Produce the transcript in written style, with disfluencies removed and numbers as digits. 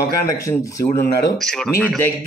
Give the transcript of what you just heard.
లోకాన్ని రక్షించి శివుడు ఉన్నాడు. మీ దగ్గర.